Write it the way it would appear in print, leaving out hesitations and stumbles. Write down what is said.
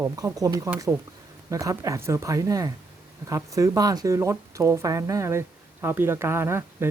ผมครอบครัวมีความสุขนะครับแอบเซอร์ไพรส์แน่นะครับซื้อบ้านซื้อรถโชว์แฟนแน่เลยชาวปีละกานะใน